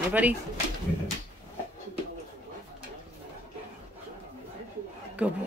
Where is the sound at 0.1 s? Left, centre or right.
Centre.